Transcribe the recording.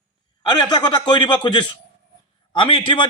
আৰু এটা কথা কৈ দিব খুজিছোঁ, আমি ইতিমধ্যে।